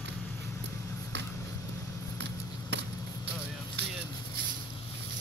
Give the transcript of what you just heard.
Oh yeah, I'm seeing.